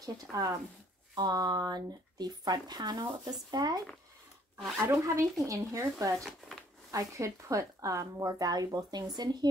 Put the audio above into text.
It on the front panel of this bag. I don't have anything in here, but I could put more valuable things in here.